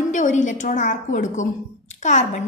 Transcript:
അതിന്റെ ഒരു ഇലക്ട്രോൺ ആർക്ക് കൊടുക്കും? കാർബണിന്.